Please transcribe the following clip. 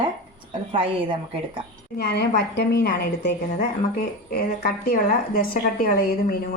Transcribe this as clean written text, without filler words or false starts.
അത് ഫ്രൈ ചെയ്ത് നമുക്ക് എടുക്കാം. ഞാൻ വറ്റമീനാണ് എടുത്തേക്കുന്നത്. നമുക്ക് കട്ടിയുള്ള ദശ കട്ടിയുള്ള ഏത് മീനും.